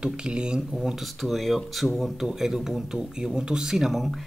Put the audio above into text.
Kylin, Ubuntu Studio, Xubuntu, Edubuntu y Ubuntu Cinnamon.